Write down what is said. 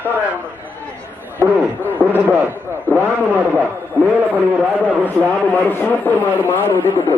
புரிஞ்சுப்பார். ராம மாடுபா மேல பணிவு ராஜா கோஷ் ராம மாடு சூப்பர் மாடு. மாடு வெற்றி பெற்றது.